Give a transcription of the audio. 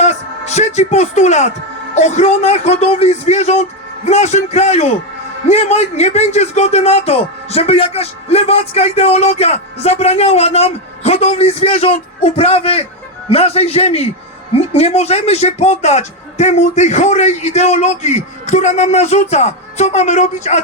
Trzeci postulat. Ochrona hodowli zwierząt w naszym kraju. Nie będzie zgody na to, żeby jakaś lewacka ideologia zabraniała nam hodowli zwierząt, uprawy naszej ziemi. Nie możemy się poddać tej chorej ideologii, która nam narzuca, co mamy robić, a